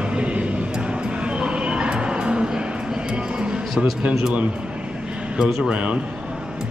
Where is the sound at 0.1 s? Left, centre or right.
Right.